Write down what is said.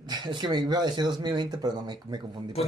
Es que me iba a decir 2020, pero no me confundí. Pues.